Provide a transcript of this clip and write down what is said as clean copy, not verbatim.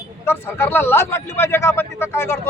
तर सरकारला लाज वाटली पाहिजे का आपण तिथं काय करतो?